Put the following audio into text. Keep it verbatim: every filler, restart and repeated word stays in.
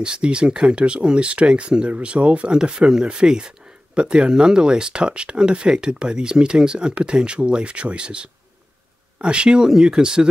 These encounters only strengthen their resolve and affirm their faith, but they are nonetheless touched and affected by these meetings and potential life choices. Achille knew considerable.